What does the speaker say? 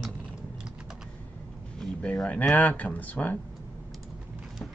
eBay right now. Come this way.